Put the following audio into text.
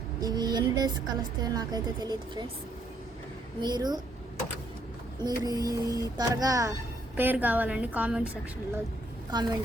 ఇవి ఎన్ని డేస్ కలుస్తాయో నాకైతే తెలియదు ఫ్రెండ్స్. మీరు ఈ త్వరగా పేరు కావాలండి కామెంట్ సెక్షన్లో కామెంట్.